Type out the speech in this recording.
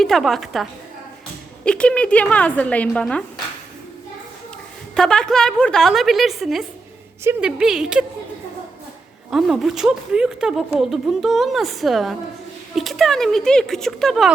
Bir tabakta. İki midyemi hazırlayın bana. Tabaklar burada, alabilirsiniz. Şimdi bir iki... Ama bu çok büyük tabak oldu. Bunda olmasın. İki tane midyeyi küçük tabağa.